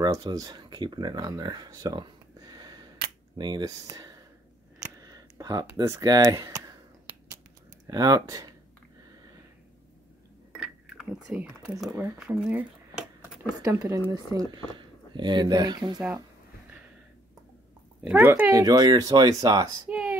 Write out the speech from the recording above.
Else was keeping it on there. So then you just pop this guy out. Let's see, does it work from there? Just dump it in the sink. And see if any comes out. Enjoy your soy sauce. Yay!